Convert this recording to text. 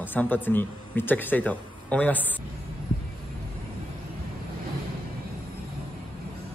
散髪に密着したいと思います。